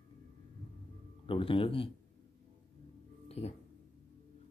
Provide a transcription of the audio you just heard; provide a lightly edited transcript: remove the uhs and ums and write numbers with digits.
गड़बड़ तो नहीं होगी, ठीक है।